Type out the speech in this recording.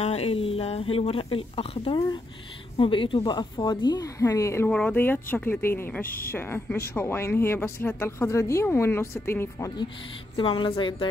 الورق الأخضر وبقيته بقى فاضي، يعني الورا ديت شكل تاني مش هو، يعني هي بس الحتة الخضرا دي والنص التاني فاضي، بتبقى عامله زي.